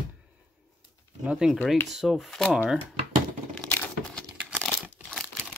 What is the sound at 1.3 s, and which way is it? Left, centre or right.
Speech, centre.